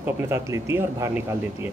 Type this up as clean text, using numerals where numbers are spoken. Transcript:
को अपने साथ लेती है और बाहर निकाल देती है।